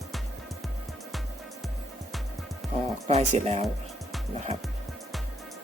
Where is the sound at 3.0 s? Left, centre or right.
Centre.